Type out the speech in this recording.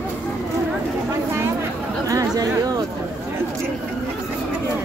Ah, ya hay otro.